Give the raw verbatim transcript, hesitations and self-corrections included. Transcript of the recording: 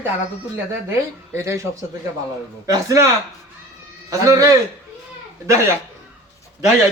তারা তো তুললে দেয় দেই, এটাই সবচেয়ে থেকে ভালো হইব। এ হাসিনা, হাসিনা রে, দেয়া দেয়া।